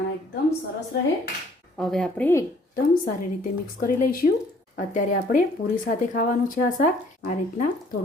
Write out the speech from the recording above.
એકદમ સરસ રહે. હવે આપણે એકદમ સારી રીતે મિક્સ કરી લઈશું. અત્યારે આપણે પૂરી સાથે ખાવાનું છે આ શાક. આ રીતના થોડું.